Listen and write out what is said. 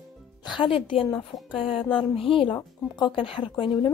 الخليط ديالنا فوق نار مهيله ونبقاو كنحركو، يعني بلا.